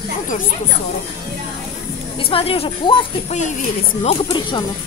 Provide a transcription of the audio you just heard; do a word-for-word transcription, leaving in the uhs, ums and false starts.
Ну, тоже сто сорок. И смотри, уже кофты появились. Много причем их.